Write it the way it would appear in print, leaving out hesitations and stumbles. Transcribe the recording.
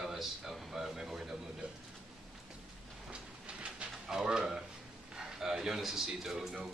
Es el caballo mejor del mundo. Ahora, yo necesito no.